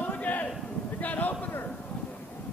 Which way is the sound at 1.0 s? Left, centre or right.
Left.